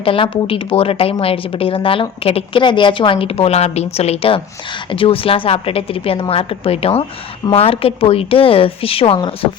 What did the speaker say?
எல்லாம் பூட்டிட்டு போகிற டைம் ஆகிடுச்சு. பட் இருந்தாலும் கிடைக்கிற எதையாச்சும் வாங்கிட்டு போகலாம் அப்படின்னு சொல்லிட்டு ஜூஸ்லாம் சாப்பிட்டுட்டு திருப்பி அந்த மார்க்கெட் போயிட்டோம். மார்க்கெட் போயிட்டு ஃபிஷ் வாங்கினோம். ஸோ